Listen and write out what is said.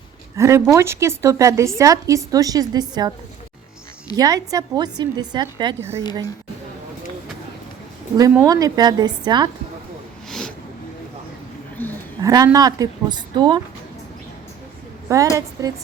Грибочки 150 і 160. Яйця по 75 гривень. Лимони 50. Гранати по 100. Перець 30.